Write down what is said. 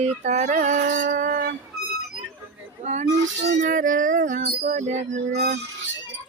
तारा, आणू सोनार आपल्या घरा.